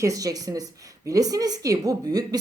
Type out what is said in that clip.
Keseceksiniz. Bilesiniz ki bu büyük bir